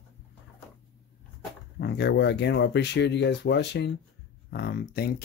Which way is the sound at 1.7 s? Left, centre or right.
Left.